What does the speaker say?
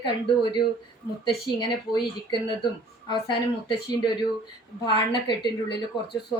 കണ്ടു ഒരു മുത്തശ്ശി ഇങ്ങനെ പോയി ഇരിക്കുന്നതും അവസാനം മുത്തശ്ശീന്റെ ഒരു ഭാണ്ണക്കെട്ടിന്റെ ഉള്ളിൽ കുറച്ച്.